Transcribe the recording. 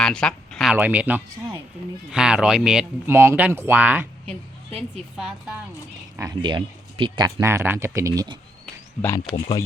ณสัก 500 เมตรเนาะ ใช่ ตรงนี้ถึง 500 เมตร มองด้านขวา เห็นเต็นท์สีฟ้าตั้ง อ่ะเดี๋ยวพิกัดหน้าร้านจะเป็นอย่างนี้ บ้านผมก็